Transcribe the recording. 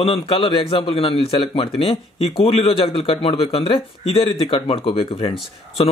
ಒಂದೊಂದು ಕಲರ್ ಎಕ್ಸಾಂಪಲ್ಗೆ ನಾನು ಇಲ್ಲಿ ಸೆಲೆಕ್ಟ್ ಮಾಡ್ತೀನಿ. ಈ ಕೂದಲಿರೋ ಜಾಗದಲ್ಲಿ ಕಟ್ ಮಾಡಬೇಕಂದ್ರೆ ಇದೇ ರೀತಿ ಕಟ್ ಮಾಡ್ಕೋಬೇಕು ಫ್ರೆಂಡ್ಸ್. ಸೊ.